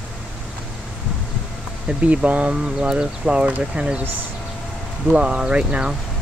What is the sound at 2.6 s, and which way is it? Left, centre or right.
Speech, centre.